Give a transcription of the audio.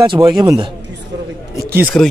Qancha boy aka bunda? 242.